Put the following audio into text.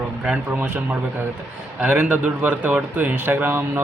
Brand promotion ಮಾಡಬೇಕಾಗುತ್ತೆ. ಅದರಿಂದ ದುಡ್ಡು ಬರುತ್ತೆ ಹೊರತು ಇನ್ಸ್ಟಾಗ್ರಾಮ್ನವ್ರು.